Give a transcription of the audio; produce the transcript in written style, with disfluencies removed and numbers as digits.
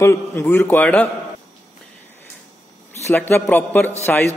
We required a select the proper size.